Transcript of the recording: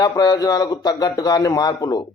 ప్రయోజనాలకు తగ్గట్టుగానే మార్పులు.